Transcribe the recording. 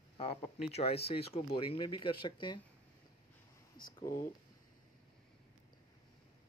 आप अपनी चॉइस से इसको बोरिंग में भी कर सकते हैं। इसको।